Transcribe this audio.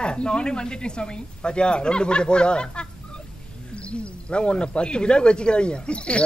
நானும் வந்துட்டேன் சுவாமி. பாத்தியா ரெண்டு பத்தி போதா? நான் உன்னை 10 பிதாக்கு வச்சுக்கிறாங்க.